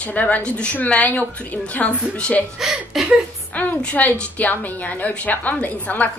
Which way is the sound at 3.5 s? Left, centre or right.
Left.